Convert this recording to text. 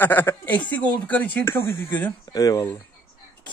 Eksik oldukları için çok üzgünüm. Eyvallah.